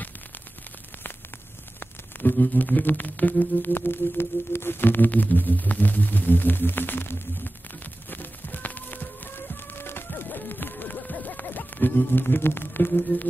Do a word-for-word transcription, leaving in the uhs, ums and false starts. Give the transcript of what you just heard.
(no speech)